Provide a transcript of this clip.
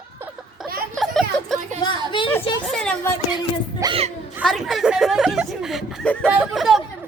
Ben bunu çok yaptım arkadaşlar. Beni çeksene, bak beni göster. Arkadaşlar bakın şimdi. Ben burada.